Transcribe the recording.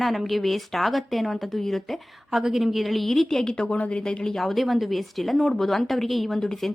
ನಮಗೆ ವೇಸ್ಟ್ ಆಗುತ್ತೆ ಅನ್ನುವಂಥದ್ದು ಇರುತ್ತೆ. ಹಾಗಾಗಿ ನಿಮಗೆ ಇದರಲ್ಲಿ ಈ ರೀತಿಯಾಗಿ ತೊಗೊಳೋದ್ರಿಂದ ಇದರಲ್ಲಿ ಯಾವುದೇ ಒಂದು ವೇಸ್ಟ್ ಇಲ್ಲ. ನೋಡ್ಬೋದು, ಅಂಥವರಿಗೆ ಈ ಒಂದು ಡಿಸೈನ್.